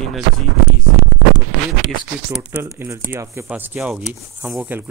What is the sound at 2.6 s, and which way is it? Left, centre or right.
Speech, right.